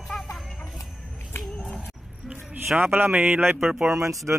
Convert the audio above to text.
Siya nga pala, may live performance doon.